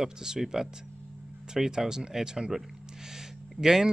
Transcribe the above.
Up the sweep at 3800. Gain